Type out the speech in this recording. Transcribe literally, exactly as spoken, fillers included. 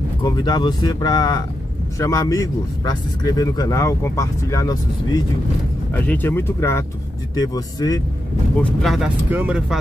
Convidar você para chamar amigos, para se inscrever no canal, compartilhar nossos vídeos. A gente é muito grato de ter você por trás das câmeras.